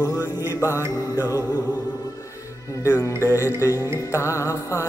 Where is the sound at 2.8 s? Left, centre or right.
Left.